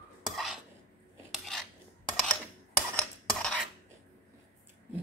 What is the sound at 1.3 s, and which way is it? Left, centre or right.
Cutlery, centre.